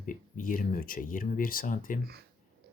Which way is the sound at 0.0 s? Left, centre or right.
Left.